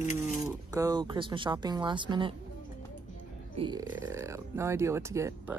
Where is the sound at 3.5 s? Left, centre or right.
Centre.